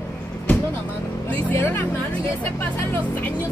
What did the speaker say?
Lo hicieron a mano. Lo hicieron a mano y ese pasan los años.